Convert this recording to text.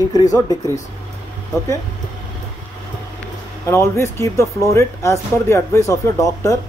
Increase or decrease. Okay, and always keep the flow rate as per the advice of your doctor.